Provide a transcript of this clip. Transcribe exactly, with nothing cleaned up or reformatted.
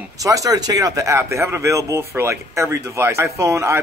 So I started checking out the app. They have it available for like every device. iPhone, iPad,